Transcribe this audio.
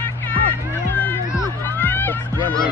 It's